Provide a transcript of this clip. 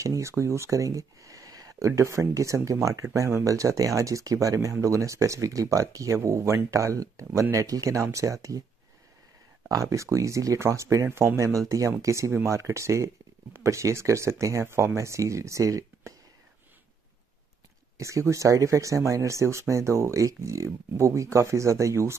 इसको यूज़ करेंगे। डिफरेंट किस्म के मार्केट में हमें मिल जाते हैं। आज इसके बारे में हम लोगों ने स्पेसिफिकली बात की है, वो वन नेटल के नाम से आती है। आप इसको easily transparent form में मिलती है, हम किसी भी मार्केट से परचेज़ कर सकते हैं, फार्मेसी से। इसके कुछ साइड इफ़ेक्ट्स हैं माइनर से, उसमें तो एक वो भी काफ़ी ज़्यादा यूज़।